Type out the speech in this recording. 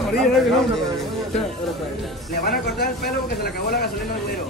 Le van a cortar el pelo porque se le acabó la gasolina al güero.